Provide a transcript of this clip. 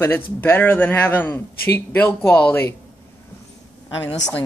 But it's better than having cheap build quality. I mean, this thing.